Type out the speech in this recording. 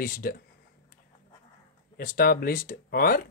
Established or